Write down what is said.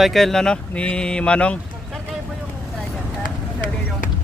Cycle na no ni Manong. Sir, kayo po yung driver, sir?